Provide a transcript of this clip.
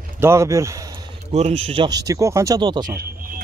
Дагы бир көрүнүшү жакшы Тико, канча деп атасыңар?